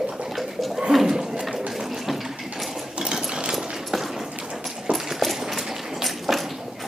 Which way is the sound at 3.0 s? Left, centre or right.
Right.